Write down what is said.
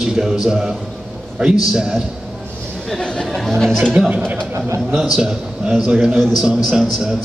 She goes, "Are you sad?" And I said, "No, I'm not sad." I was like, "I know the song sounds sad,